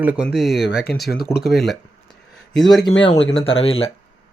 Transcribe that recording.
வந்து வேக்கன்சி வந்து கொடுக்கவே இல்லை. இது வரைக்குமே அவங்களுக்கு இன்னும் தரவே இல்லை.